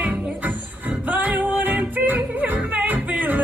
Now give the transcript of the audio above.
But it wouldn't be make believe.